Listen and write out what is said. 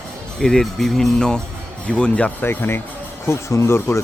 এদের বিভিন্ন জীবনযাত্রা এখানে খুব সুন্দর করে।